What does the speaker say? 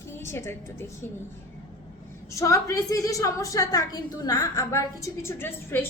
কি সেটা একটু দেখিনি। সব ড্রেসে যে সমস্যা তা কিন্তু না, আবার কিছু কিছু ড্রেস ফ্রেশ।